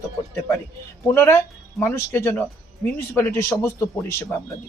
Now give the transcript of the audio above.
করতে পারি, পুনরায় মানুষকে যেন মিউনিসিপ্যালিটির সমস্ত পরিষেবা আমরা দিই।